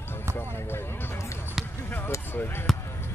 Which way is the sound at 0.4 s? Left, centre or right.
Left.